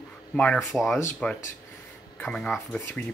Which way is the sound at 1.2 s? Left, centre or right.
Centre.